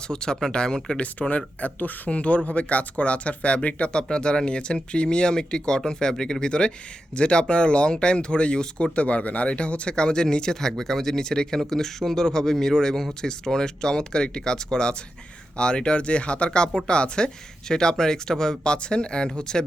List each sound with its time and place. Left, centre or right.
0.1 s speech: centre